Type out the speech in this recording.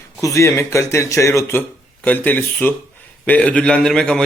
Kuzu yemi, kaliteli çayır otu, kaliteli su ve ödüllendirmek amacıyla.